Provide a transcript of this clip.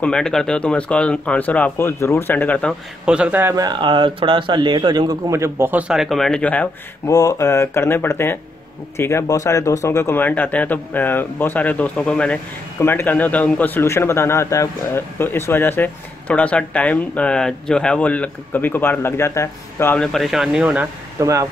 Comment करते हो तो मैं उसका आंसर आपको ज़रूर सेंड करता हूँ। हो सकता है मैं थोड़ा सा लेट हो जाऊँ क्योंकि मुझे बहुत सारे कमेंट जो है वो करने पड़ते हैं, ठीक है। बहुत सारे दोस्तों के कमेंट आते हैं तो बहुत सारे दोस्तों को मैंने कमेंट करने होते हैं, उनको सोल्यूशन बताना आता है, तो इस वजह से थोड़ा सा टाइम जो है वो कभी कभार लग जाता है। तो आपने परेशान नहीं होना, तो मैं आपको।